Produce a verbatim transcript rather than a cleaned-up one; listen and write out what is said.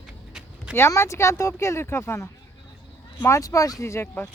Yamaç gel, top gelir kafana. Maç başlayacak bak.